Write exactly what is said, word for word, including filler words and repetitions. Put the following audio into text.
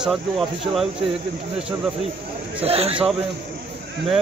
साथ जो ऑफिशियल आए थे, एक इंटरनेशनल रेफरी सत्यन साहब हैं, मैं।